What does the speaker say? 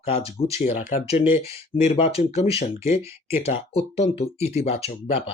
কাজ গুছিয়ে রাখার জন্য নির্বাচন কমিশনকে এটা অত্যন্ত ইতিবাচক ব্যাপার।